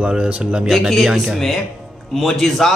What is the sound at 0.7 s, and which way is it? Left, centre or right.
A man's voice, centre.